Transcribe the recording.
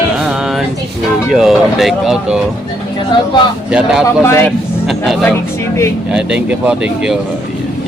Yan, si Kuya, take out oh. Shout out po. Shout out po, sir. Taguig City. Yeah, thank you po, thank you.